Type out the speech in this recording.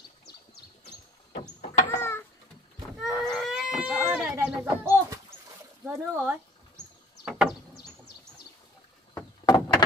Đây, đây mẹ dọn. Ô, rơi nước rồi.